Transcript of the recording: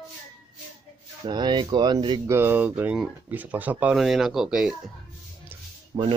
Naay ko andri go kaning gisapaw-sapaw na ni nako kay.